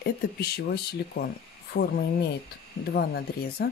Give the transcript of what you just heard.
Это пищевой силикон. Форма имеет два надреза.